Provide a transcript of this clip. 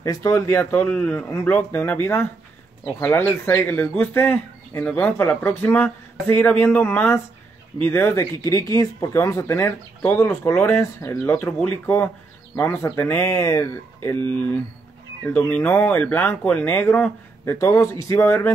Es todo el día, un blog de una vida. Ojalá les guste y nos vemos para la próxima. Va a seguir habiendo más videos de kikirikis porque vamos a tener todos los colores. El otro búlico, vamos a tener el dominó, el blanco, el negro, de todos. Y sí va a haber.